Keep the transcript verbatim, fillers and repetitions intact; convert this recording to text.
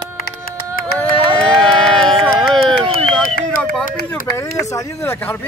Eso, me imagino al Papiño Pereira saliendo de la carpeta.